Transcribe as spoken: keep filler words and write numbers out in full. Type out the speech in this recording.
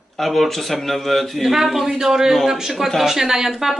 Albo czasami nawet... I, Dwa pomidory no, na przykład tak. do śniadania, dwa.